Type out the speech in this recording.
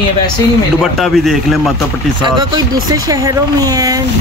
वैसे ही नहीं। दुपट्टा भी देख लें माता पट्टी साथ। अगर कोई दूसरे शहरों में है।